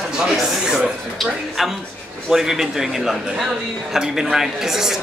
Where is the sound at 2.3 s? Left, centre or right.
Centre.